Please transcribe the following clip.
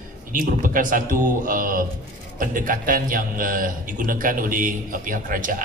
Ini merupakan satu pendekatan yang digunakan oleh pihak kerajaan.